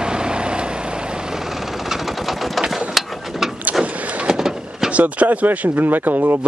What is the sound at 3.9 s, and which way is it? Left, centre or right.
Vehicle, right.